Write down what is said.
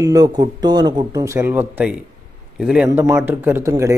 கொட்டுவனு கொட்டும் செல்வத்தை, இதில் எந்த மாற்று கருத்தும் கிடையாது.